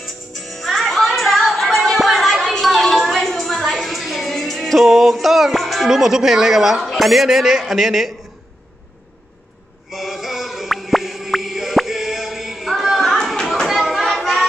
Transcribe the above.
โอ้ยแล้ว When you were like to you When you were like to you ถูกต้องรู้หมดทุกเพลงเลยกันวะ อันนี้ อันนี้ อันนี้ อันนี้ อันนี้